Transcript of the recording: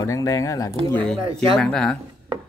Đen đen á là cũng gì? Xi măng đó hả?